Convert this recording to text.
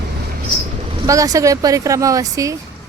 बघा सगळे परिक्रमावासी.